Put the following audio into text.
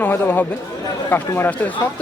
হয়তো হবে, কাস্টমার আসতে সব।